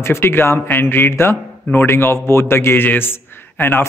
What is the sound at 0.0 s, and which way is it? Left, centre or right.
A man's voice, left.